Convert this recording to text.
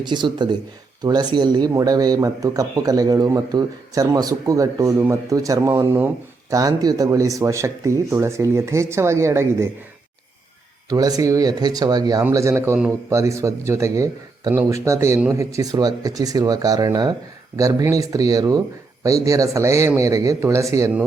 ಹೆಚ್ಚಿಸುತ್ತದೆ. ತುಳಸಿಯಲ್ಲಿ ಮೊಡವೆ ಮತ್ತು ಕಪ್ಪು ಕಲೆಗಳು ಮತ್ತು ಚರ್ಮ ಸುಕ್ಕುಗಟ್ಟುವುದು ಮತ್ತು ಚರ್ಮವನ್ನು ಕಾಂತಿಯುತಗೊಳಿಸುವ ಶಕ್ತಿ ತುಳಸಿಯಲ್ಲಿ ಯಥೇಚ್ಛವಾಗಿ ಅಡಗಿದೆ. ತುಳಸಿಯು ಯಥೇಚ್ಛವಾಗಿ ಆಮ್ಲಜನಕವನ್ನು ಉತ್ಪಾದಿಸುವ ಜೊತೆಗೆ ತನ್ನ ಉಷ್ಣತೆಯನ್ನು ಹೆಚ್ಚಿಸಿರುವ ಕಾರಣ ಗರ್ಭಿಣಿ ಸ್ತ್ರೀಯರು ವೈದ್ಯರ ಸಲಹೆಯ ಮೇರೆಗೆ ತುಳಸಿಯನ್ನು.